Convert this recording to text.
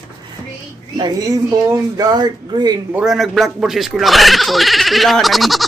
Nahimong dark green. Mura nag-blackboard sa eskwelahan. So, eskwelahan ani.